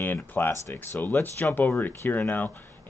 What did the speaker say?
And plastic. So let's jump over to Kira now.